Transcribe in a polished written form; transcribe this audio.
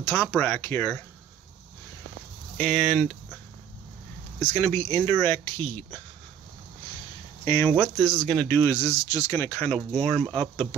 Toprack here, and it's going to be indirect heat. And what this is going to do is this is just going to kind of warm up the